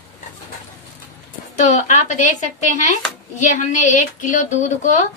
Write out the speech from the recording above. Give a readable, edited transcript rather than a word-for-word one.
तो आप देख सकते हैं ये हमने 1 किलो दूध को